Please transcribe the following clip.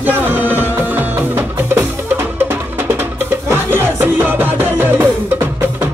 Kábíyèsí ọba Adéyẹyè.